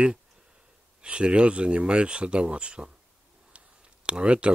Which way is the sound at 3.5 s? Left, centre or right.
Right.